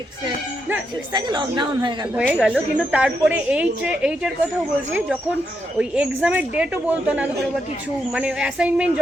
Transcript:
না, 6 থেকে লকডাউন হয়ে গেল। হয়ে গেল, কিন্তু তারপরে এইটের কথাও বলছি, যখন ওই এক্সামের ডেটও বলতো না ধরো, বা কিছু মানে অ্যাসাইনমেন্ট।